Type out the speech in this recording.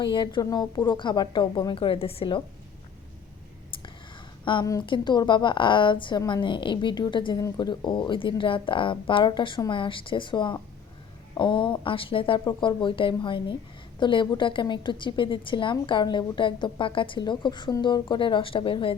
ইয়ের জন্য পুরো খাবারটা ও বমি করে দিছিল। কিন্তু ওর বাবা আজ মানে এই ভিডিওটা যেদিন করি ও ওই দিন রাত 12টার সময় আসছে। সো ও আসলে তারপর করবো, ওই টাইম হয়নি। তো লেবুটাকে আমি একটু চিপে দিচ্ছিলাম, কারণ লেবুটা একদম পাকা ছিল, খুব সুন্দর করে রসটা বের হয়ে।